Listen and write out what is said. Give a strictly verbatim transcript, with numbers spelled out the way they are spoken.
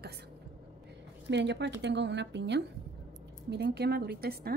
Casa. Miren, yo por aquí tengo una piña. Miren qué madurita está.